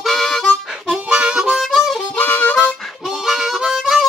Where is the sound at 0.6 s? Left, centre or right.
Centre.